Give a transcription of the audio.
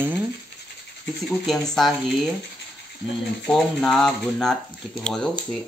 Hiche ukengsa hi, kongna, gunat kiti ho jouse.